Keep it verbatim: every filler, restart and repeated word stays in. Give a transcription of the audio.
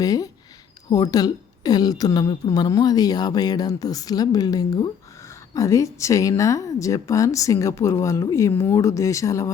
Hotel వెళ్తున్నాము ఇప్పుడు మనము. అది యాభై ఏడు అంతస్తుల బిల్డింగు. అది చైనా, జపాన్, సింగపూర్ వాళ్ళు, ఈ మూడు దేశాల.